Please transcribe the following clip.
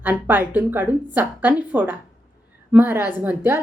आणि पालटून काढून चपकानी फोडा. महाराज म्हणत्याल.